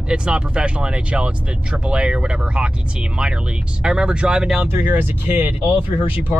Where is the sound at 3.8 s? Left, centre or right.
Centre.